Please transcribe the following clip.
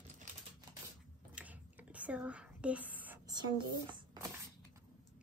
So this is Hyunjae's.